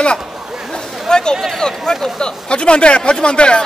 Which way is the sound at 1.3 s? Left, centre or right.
Centre.